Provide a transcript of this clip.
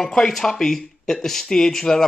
I'm quite happy at the stage that